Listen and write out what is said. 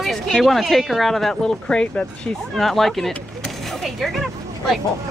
They want to take her out of that little crate, but she's not liking it. Okay, you're going to like.